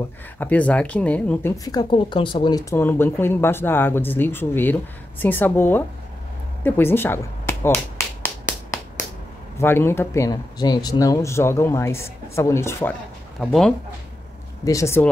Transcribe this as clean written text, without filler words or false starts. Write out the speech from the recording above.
Apesar que, né, não tem que ficar colocando sabonete tomando banho com ele embaixo da água. Desliga o chuveiro, se ensaboa, depois enxágua. Ó, vale muito a pena. Gente, não jogam mais sabonete fora, tá bom? Deixa seu